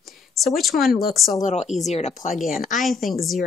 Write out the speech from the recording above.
So which one looks a little easier to plug in? I think 0.